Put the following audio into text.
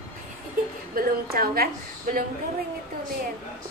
Belum caw kan? Belum kering itu, Lin.